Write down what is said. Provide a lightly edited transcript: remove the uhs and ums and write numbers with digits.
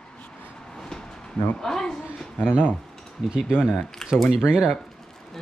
Nope. What? I don't know. You keep doing that. So when you bring it up,